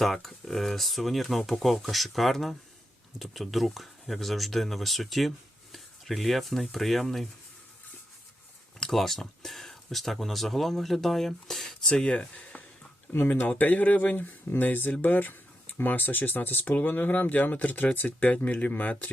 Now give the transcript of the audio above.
Так, сувенірна упаковка шикарна. Тобто друк, як завжди, на висоті, рельєфний, приємний. Класно. Ось так воно загалом виглядає. Це є номінал 5 гривень, Нейзильбер, маса 16,5 грам, діаметр 35 мм.